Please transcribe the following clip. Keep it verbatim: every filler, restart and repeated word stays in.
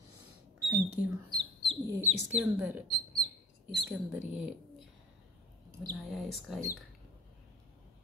Thank you. ये इसके अंदर इसके अंदर ये बनाया है इसका एक।